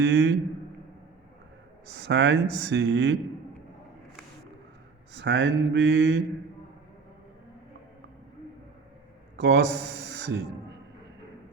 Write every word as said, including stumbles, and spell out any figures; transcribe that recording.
Sine C, sine B, cos C.